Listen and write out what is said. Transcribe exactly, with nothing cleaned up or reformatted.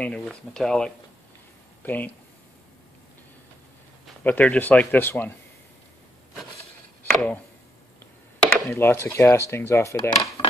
Painted with metallic paint. But they're just like this one. So made lots of castings off of that.